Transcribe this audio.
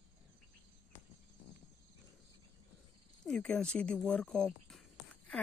You can see the work of.